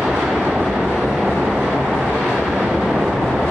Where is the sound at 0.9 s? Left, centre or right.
Centre.